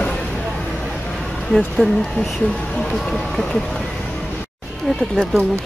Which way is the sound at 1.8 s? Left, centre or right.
Centre.